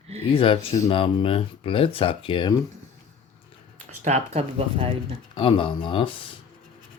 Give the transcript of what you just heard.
I zaczynamy plecakiem. Sztabka była fajna. Ananas.